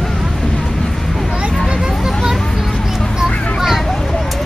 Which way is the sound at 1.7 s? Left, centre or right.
Centre.